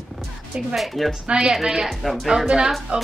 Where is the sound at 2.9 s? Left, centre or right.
Right.